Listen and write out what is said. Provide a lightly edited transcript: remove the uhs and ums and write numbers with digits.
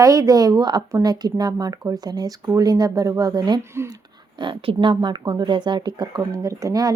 ಜೈದೇವು ಅಪ್ಪುನ kidnap ಮಾಡ್ಕೊಳ್ತಾನೆ. ಸ್ಕೂಲಿಂದ ಬರುವಾಗಲೇ kidnap ಮಾಡಿಕೊಂಡು ರೆಸಾರ್ಟಿಗೆ ಕರ್ಕೊಂಡ್ಬಂದಿರ್ತಾನೆ.